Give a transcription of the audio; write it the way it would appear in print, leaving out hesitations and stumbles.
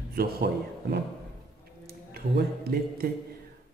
Zoxoye, tamam. Tuvalette.